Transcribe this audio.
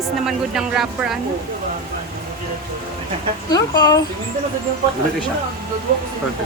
Naman good ng wrapper ano. Okay. Lami siya. Perfect.